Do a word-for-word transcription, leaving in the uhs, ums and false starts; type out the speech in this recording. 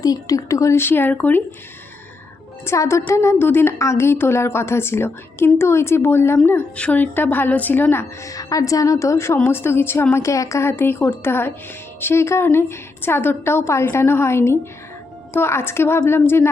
একটু একটু করে শেয়ার করি। চাদরটা না দুদিন আগেই তোলার কথা ছিল, কিন্তু ওই যে বললাম না শরীরটা ভালো ছিল না, আর জানো তো সমস্ত কিছু আমাকে একা হাতেই করতে হয়, সেই কারণে চাদরটাও পাল্টানো হয়নি। তো আজকে ভাবলাম যে না।